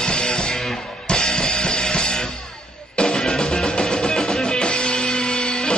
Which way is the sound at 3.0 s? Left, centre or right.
Centre.